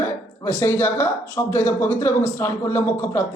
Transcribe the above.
সেই জায়গা সবচাইতে পবিত্র এবং স্নান করলে মোক্ষ প্রাপ্তি।